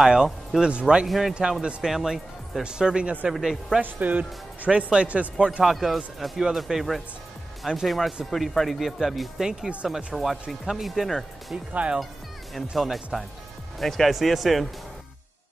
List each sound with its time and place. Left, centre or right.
0.0 s speech: centre
1.0 s speech: centre
2.6 s speech: centre
3.3 s speech: centre
3.8 s speech: right
5.6 s speech: centre
11.7 s speech: right
12.7 s speech: centre